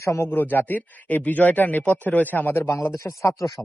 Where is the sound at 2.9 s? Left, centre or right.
Left.